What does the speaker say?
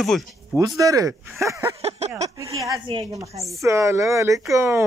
وای، پوز داره. بگی از این اگه می‌خوای. سلام علیکم.